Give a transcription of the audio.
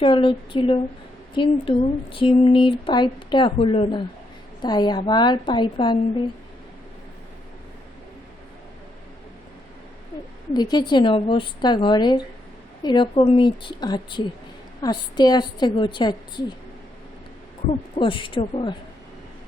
হচ্ছিল, কিন্তু চিমনির পাইপটা হলো না, তাই আবার পাইপ আনবে। দেখেছেন অবস্থা ঘরের, এরকমই আছে। আস্তে আস্তে গোছাচ্ছি, খুব কষ্টকর।